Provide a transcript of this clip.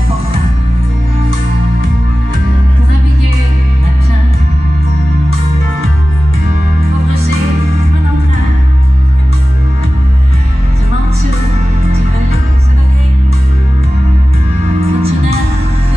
Pour habiller matin, pauvre j'ai un entrain, du manteau, du velours, ça va bien. Quand.